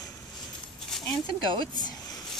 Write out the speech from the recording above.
And some goats.